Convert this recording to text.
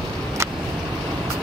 (no speech)